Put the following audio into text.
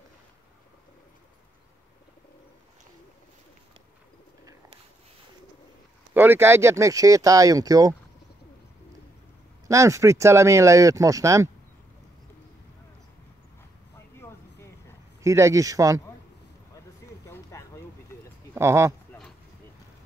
Zolika, egyet még sétáljunk, jó? Nem spriccelem én le őt most, nem? Hideg is van. Majd a szürke után, ha jobb idő lesz, Aha.